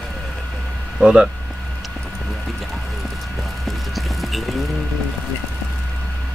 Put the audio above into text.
Hold up.